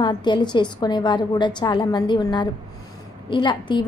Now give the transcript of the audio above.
ఆత్మహత్యలు చేసుకునేవారు కూడా చాలామంది ఉన్నారు. ఇలా తీవ్ర.